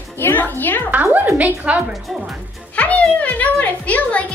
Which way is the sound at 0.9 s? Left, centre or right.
Right.